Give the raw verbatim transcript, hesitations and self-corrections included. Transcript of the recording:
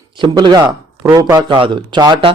సింపుల్గా ప్రోపా కాదు, చాట.